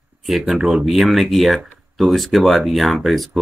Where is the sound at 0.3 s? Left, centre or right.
Centre.